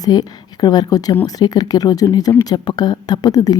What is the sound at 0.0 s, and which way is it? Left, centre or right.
Speech, left.